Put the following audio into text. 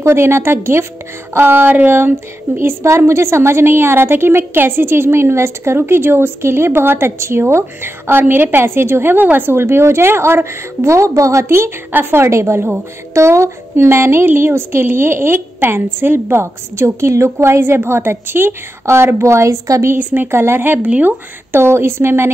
को देना था गिफ्ट और इस बार मुझे समझ नहीं आ रहा था कि मैं कैसी चीज़ में इन्वेस्ट करूं कि जो उसके लिए बहुत अच्छी हो और मेरे पैसे जो है वो वसूल भी हो जाए और वो बहुत ही अफोर्डेबल हो। तो मैंने ली उसके लिए एक पेंसिल बॉक्स जो कि लुक वाइज है बहुत अच्छी और बॉयज़ का भी इसमें कलर है ब्लू। तो इसमें मैंने